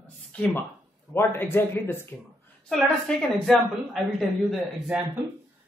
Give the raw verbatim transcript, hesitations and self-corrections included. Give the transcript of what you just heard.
Schema. What exactly the schema? So let us take an example. I will tell you the example.